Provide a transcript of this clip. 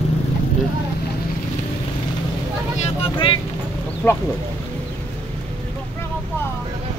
Ini apa, Brek? Vlog lho. Vlog apa?